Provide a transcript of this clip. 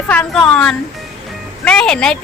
ฟังก่อน แม่เห็นใน